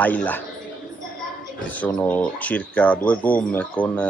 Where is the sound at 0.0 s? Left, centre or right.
Centre.